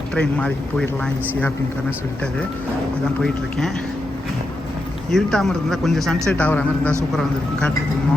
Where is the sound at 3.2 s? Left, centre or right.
Centre.